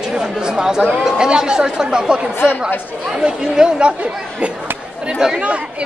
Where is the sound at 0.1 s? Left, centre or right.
Centre.